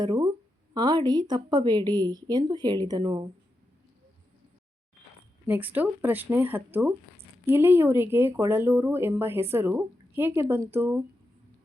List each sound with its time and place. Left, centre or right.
0.0 s speech: centre
5.5 s speech: centre